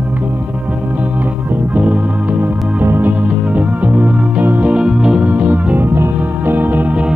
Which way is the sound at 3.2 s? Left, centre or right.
Right.